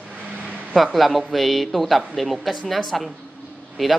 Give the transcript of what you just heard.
Hoặc là một vị tu tập đề mục Kasina xanh, vị đó.